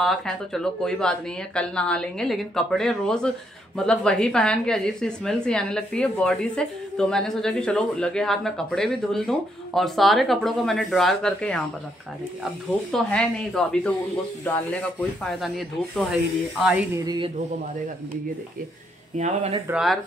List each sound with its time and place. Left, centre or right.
0.0 s a woman's voice: centre
12.9 s a woman's voice: centre
15.2 s a woman's voice: centre
17.0 s speech: centre
19.1 s speech: right
19.7 s a woman's voice: centre